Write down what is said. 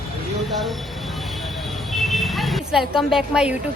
Welcome back my YouTube.